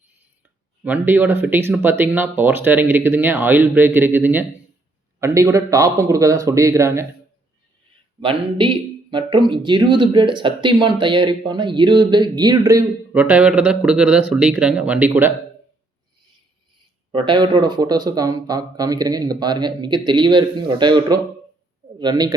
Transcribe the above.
வண்டியோட ஃபிட்டிங்ஸ்னு பார்த்தீங்கன்னா power steering இருக்குதுங்க, ஆயில் பிரேக் இருக்குதுங்க. வண்டி கூட டாப்பும் கொடுக்கறதா சொல்லியிருக்கிறாங்க. வண்டி மற்றும் 20 பிளேடு சக்திமான் தயாரிப்பான 20 பிளேடு கீர் டிரைவ் ரொட்டாவேட்டர் தான் கொடுக்கறதா சொல்லியிருக்கிறாங்க. வண்டி கூட ரொட்டாவேட்டரோட ஃபோட்டோஸும் காமிக்கிறேங்க, நீங்கள் பாருங்கள். மிக தெளிவாக இருக்குங்க ரொட்டாவேட்டரும் ரன்னிங்.